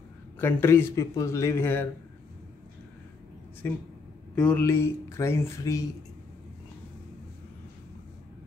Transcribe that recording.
Countries people live here. Purely crime free.